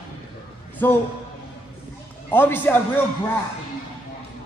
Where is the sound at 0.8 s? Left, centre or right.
Centre.